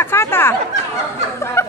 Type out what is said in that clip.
Fata.